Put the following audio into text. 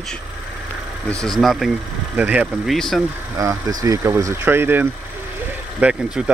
This is nothing that happened recent. This vehicle is a trade-in. Back in